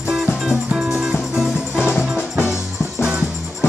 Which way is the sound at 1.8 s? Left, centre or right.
Left.